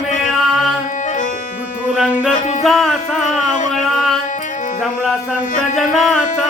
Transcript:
मेळा, विठू रंग तुझा सावळा, जमला संत जनाचा.